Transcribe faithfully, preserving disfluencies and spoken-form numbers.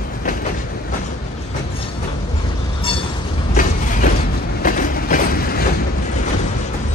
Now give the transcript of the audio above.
(no speech)